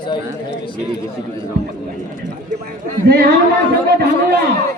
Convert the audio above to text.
Jai Hanuman Sangh Dhanora.